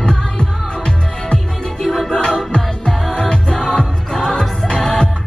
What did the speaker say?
My own. Even if you were broke, my love don't cost a.